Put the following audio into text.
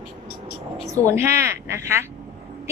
05 นะคะ